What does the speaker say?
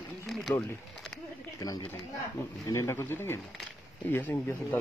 Loli. Kenang gini. Ini ndak kunci ini. Iya, sing biasa.